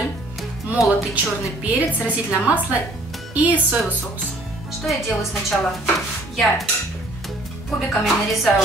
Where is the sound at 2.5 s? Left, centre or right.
Right.